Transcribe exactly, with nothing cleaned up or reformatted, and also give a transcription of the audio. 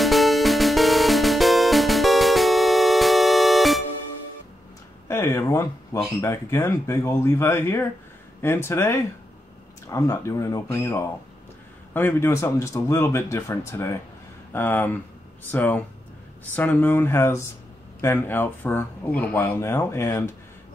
Hey everyone, welcome back again. Big ol' Levi here, and today I'm not doing an opening at all. I'm gonna be doing something just a little bit different today. Um, so, Sun and Moon has been out for a little while now, and